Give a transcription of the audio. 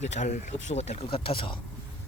이게 잘 흡수가 될 것 같아서.